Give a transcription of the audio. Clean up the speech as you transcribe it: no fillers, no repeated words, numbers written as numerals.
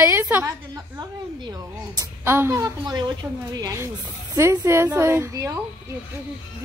Hizo? Lo vendió. Ah. Estaba como de 8 o 9 años. Sí, eso Lo vendió y entonces.